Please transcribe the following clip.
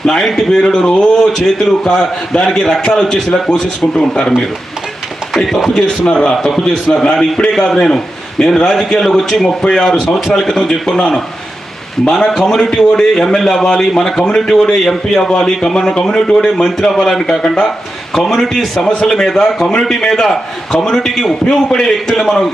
నా ఇంటి పేరుడు చేతులు దానికి రక్తాలు వచ్చేసేలా కోసేసుకుంటూ ఉంటారు మీరు. తప్పు చేస్తున్నారు రా, తప్పు చేస్తున్నారు. నాది ఇప్పుడే కాదు, నేను రాజకీయాల్లోకి వచ్చి 36 సంవత్సరాల క్రితం చెప్పుకున్నాను. మన కమ్యూనిటీ ఓడే ఎమ్మెల్యే అవ్వాలి, మన కమ్యూనిటీ ఓడే ఎంపీ అవ్వాలి, మన కమ్యూనిటీ ఓడే మంత్రి అవ్వాలని కాకుండా కమ్యూనిటీ సమస్యల మీద, కమ్యూనిటీ మీద, కమ్యూనిటీకి ఉపయోగపడే వ్యక్తులను మనం.